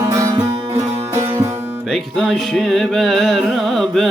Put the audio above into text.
Bektaşı beraber.